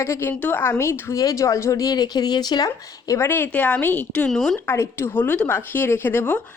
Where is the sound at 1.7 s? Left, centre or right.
Left.